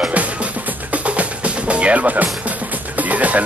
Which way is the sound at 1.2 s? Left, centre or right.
Right.